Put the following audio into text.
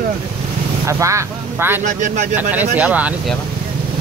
ไอ้ฟ้า เปลี่ยนใหม่เปลี่ยนใหม่เปลี่ยนใหม่ อันนี้เสียป่ะอันนี้เสียป่ะ